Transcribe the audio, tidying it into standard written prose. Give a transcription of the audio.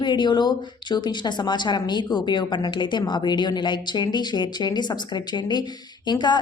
వీడియోలో చూపించిన సమాచారం మీకు ఉపయోగపడినట్లయితే మా వీడియోని లైక్ చేయండి, షేర్ చేయండి, సబ్స్క్రైబ్ చేయండి. ఇంకా.